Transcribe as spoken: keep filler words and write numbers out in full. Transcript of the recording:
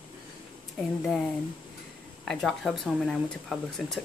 And then I dropped Hubs home and I went to Publix and took